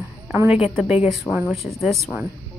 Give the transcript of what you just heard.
I'm going to get the biggest one, which is this one.